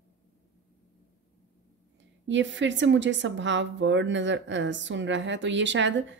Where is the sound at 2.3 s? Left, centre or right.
Right.